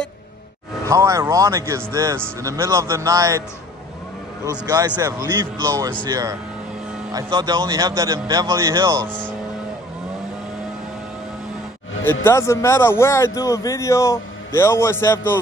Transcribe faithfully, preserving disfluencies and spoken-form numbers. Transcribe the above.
How ironic is this? In the middle of the night, those guys have leaf blowers here. I thought they only have that in Beverly Hills. It doesn't matter where I do a video, they always have those.